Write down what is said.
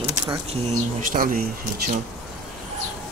Bem fraquinho, mas tá ali, gente, ó.